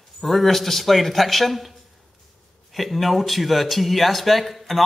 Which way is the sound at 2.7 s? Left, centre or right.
Centre.